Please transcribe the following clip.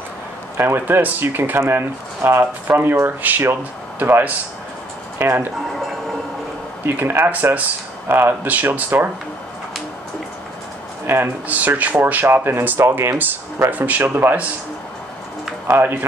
And with this, you can come in from your Shield device and you can access the Shield store and search for, shop, and install games right from Shield device. You can